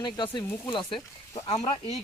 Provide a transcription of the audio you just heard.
অনেক গাছে মুকুল আছে। তো আমরা এই